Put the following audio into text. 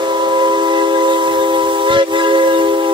(no speech)